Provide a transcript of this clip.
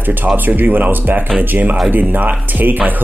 After top surgery, when I was back in the gym, I did not take my